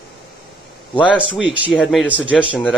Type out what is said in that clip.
Last week, she had made a suggestion that